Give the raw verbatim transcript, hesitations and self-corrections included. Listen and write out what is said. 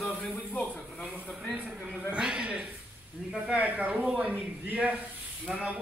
Должны быть в боксах, потому что, в принципе, мы заметили, никакая корова нигде на навоз.